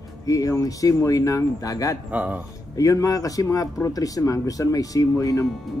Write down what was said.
Yung simoy ng dagat. Oo. Yun mga kasi mga fruit trees naman, gusto na may simoy ng